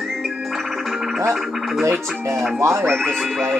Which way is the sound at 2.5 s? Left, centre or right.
Right.